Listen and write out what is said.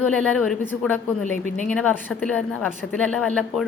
ഇതുപോലെ എല്ലാവരും ഒരുമിച്ച് കൂടക്കൊന്നുമില്ല. പിന്നെ ഇങ്ങനെ വർഷത്തിൽ വരുന്ന, വർഷത്തിലല്ല വല്ലപ്പോഴും.